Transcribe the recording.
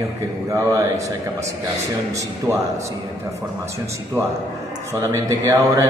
Que duraba esa capacitación situada, ¿sí? Esta formación situada. Solamente que ahora